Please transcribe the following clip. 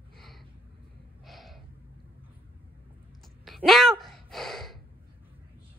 Now.